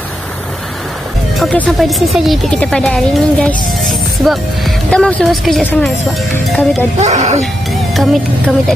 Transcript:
Okey, sampai di sini saja YouTube kita pada hari ini, guys. Sebab tak mahu sebab sekejap sangat sebab kami tak.